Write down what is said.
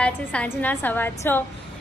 છે સાંજના 6:15.